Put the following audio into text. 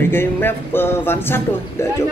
Cái mép ván sắt thôi để cho.